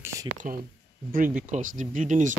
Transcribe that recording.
You can break because the building is.